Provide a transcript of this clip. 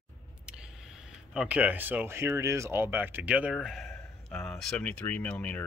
Okay, so here it is all back together. 73 millimeter